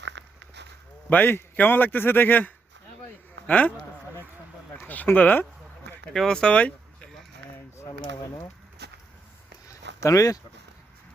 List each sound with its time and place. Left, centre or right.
1.1 s a man's voice: left
5.1 s speech: left
6.1 s speech: centre
7.9 s speech: left
10.0 s speech: left